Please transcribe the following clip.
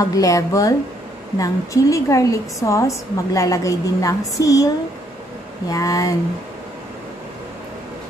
Mag-level ng chili garlic sauce. Maglalagay din ng seal. Yan.